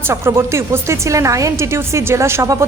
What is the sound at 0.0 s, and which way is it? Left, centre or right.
Speech, centre.